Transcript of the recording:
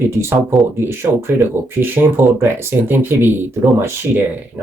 တည်ဆောက်ဖို့ ဒီအရှုပ်အထွေးတွေကို ဖြေရှင်းဖို့အတွက် အဆင်သင့်ဖြစ်ပြီ သူတို့မှာ ရှိတယ်။